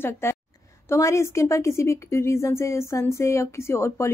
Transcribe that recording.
रखता है। तो हमारी स्किन पर किसी भी रीज़न से, सन से या किसी और।